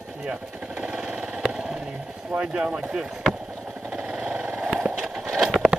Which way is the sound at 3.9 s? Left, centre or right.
Right.